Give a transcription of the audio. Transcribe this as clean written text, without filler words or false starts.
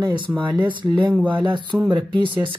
Smallest lung والا څومره pieces.